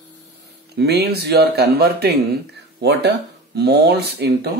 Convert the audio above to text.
Means you are converting what? Moles into